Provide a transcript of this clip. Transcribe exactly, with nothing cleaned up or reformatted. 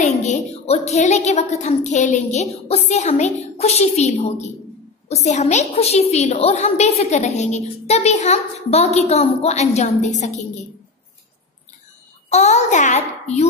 करेंगे और खेलने के वक्त हम खेलेंगे, उससे हमें खुशी फील होगी, उससे हमें खुशी फील और हम बेफिक्र रहेंगे, तभी हम बाकी कामों को अंजाम दे सकेंगे। All that you.